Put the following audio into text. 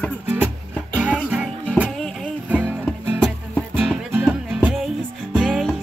Hey, hey, hey, hey, rhythm, rhythm, rhythm, rhythm, rhythm, and bass, bass.